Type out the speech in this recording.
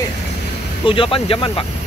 7-8 jaman, Pak.